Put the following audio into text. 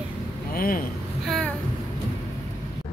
हाँ।